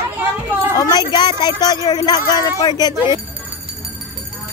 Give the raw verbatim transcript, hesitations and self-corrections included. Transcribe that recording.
Oh my God, I thought you were not gonna forget your.